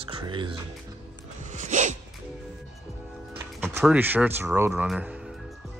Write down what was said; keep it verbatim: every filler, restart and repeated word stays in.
It's crazy. I'm pretty sure it's a Roadrunner.